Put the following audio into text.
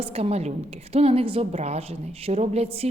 Ласка, малюнки, хто на них зображений, що роблять ці